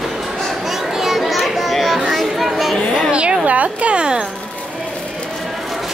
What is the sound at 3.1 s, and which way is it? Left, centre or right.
Speech, right.